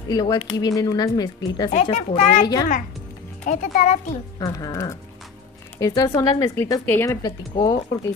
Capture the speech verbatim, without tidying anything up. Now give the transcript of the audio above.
Y luego aquí vienen unas mezclitas hechas por Este para ella. Ti, ma. Este para ti. Ajá. Estas son las mezclitas que ella me platicó porque